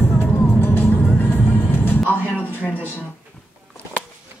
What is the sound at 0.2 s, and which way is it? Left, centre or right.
Music, left.